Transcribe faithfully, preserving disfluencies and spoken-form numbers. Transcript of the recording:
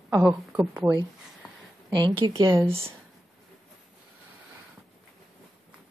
Oh, good boy. Thank you, Giz.